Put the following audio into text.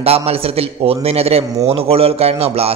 രണ്ടാം മത്സരത്തിൽ 1-നെതിരെ 3 ഗോളുകൾക്കായിരുന്നു.